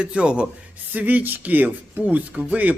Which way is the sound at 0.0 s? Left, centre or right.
Centre.